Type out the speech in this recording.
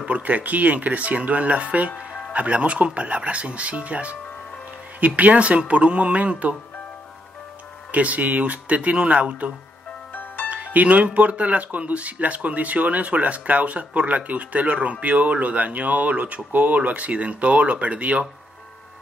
Porque aquí en Creciendo en la Fe hablamos con palabras sencillas. Y piensen por un momento que si usted tiene un auto, y no importa las condiciones o las causas por las que usted lo rompió, lo dañó, lo chocó, lo accidentó, lo perdió.